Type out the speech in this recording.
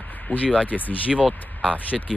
Užívajte si život a všetkých.